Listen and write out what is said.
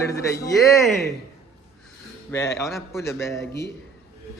എടുത്തിട്ട് അയ്യേ, അവനെപ്പില്ല ബാഗി.